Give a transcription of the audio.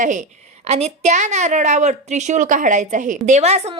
आहे आणि त्या नारळावर त्रिशूल काढायचा आहे. देवासमोर.